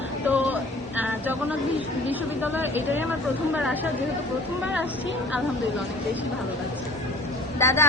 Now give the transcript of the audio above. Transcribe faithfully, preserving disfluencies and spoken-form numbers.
তো আহ, জগন্নাথ বিশ- বিশ্ববিদ্যালয় এটাই আমার প্রথমবার আসা। যেহেতু প্রথমবার আসছি, আলহামদুলিল্লাহ অনেক বেশি ভালো লাগছে। দাদা।